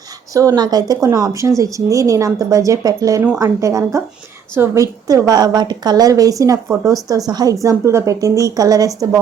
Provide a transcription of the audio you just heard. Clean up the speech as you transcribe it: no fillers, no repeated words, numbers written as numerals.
So నాకైతే కొన్ని options ఇచ్చింది. నేను అంత బడ్జెట్ పెట్టలేను అంటే కనుక, సో విత్ వాటి కలర్ వేసి నాకు ఫొటోస్తో సహా ఎగ్జాంపుల్గా పెట్టింది. ఈ కలర్ వేస్తే.